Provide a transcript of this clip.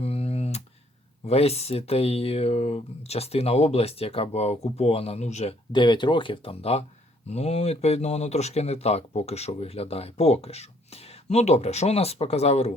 Весь той частина області, яка була окупована, ну, вже 9 років там, да? Ну, відповідно, воно трошки не так поки що виглядає. Поки що. Ну, добре, що у нас показав Руна?